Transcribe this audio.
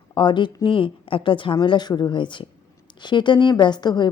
Audit নিয়ে একটা ঝামেলা শুরু হয়েছে, সেটা নিয়ে ব্যস্ত হয়ে।